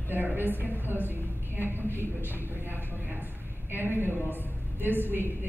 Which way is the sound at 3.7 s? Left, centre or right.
Right.